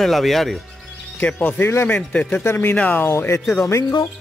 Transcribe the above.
El aviario, que posiblemente esté terminado este domingo.